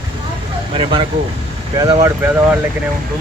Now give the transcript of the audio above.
మరి మనకు పేదవాడు పేదవాళ్ళ లెక్కనే ఉంటుండు.